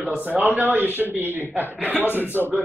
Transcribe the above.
They'll say, "Oh no, you shouldn't be eating that. That wasn't so good.